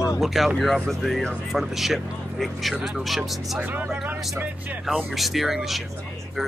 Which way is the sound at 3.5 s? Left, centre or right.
Right.